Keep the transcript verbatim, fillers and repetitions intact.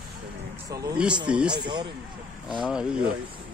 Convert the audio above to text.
Isti, isti. A, vidio.